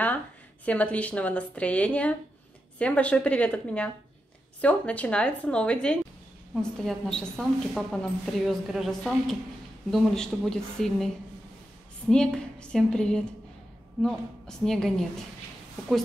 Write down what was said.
Всем отличного настроения. Всем большой привет от меня. Все, начинается новый день. Вон стоят наши санки. Папа нам привез с гаража санки. Думали, что будет сильный снег. Всем привет. Но снега нет. У Кости